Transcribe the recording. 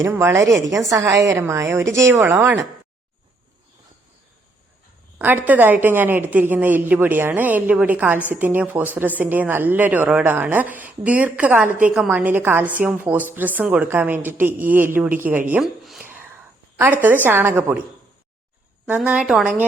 വളരെയധികം സഹായകരമായ ഒരു ജൈവവളമാണ്. അടുത്തതായിട്ട് ഞാൻ എടുത്തിരിക്കുന്ന എല്ലുപൊടിയാണ്. എല്ലുപൊടി കാൽസ്യത്തിന്റെയും ഫോസ്ഫറസിന്റെയും നല്ലൊരു ഉറവിടമാണ്. ദീർഘകാലത്തേക്ക് മണ്ണിൽ കാൽസ്യവും ഫോസ്ഫറസും കൊടുക്കാൻ വേണ്ടിയിട്ട് ഈ എല്ലുപൊടിക്ക് കഴിയും. അടുത്തത് ചാണകപ്പൊടി. നന്നായിട്ട് ഉണങ്ങിയ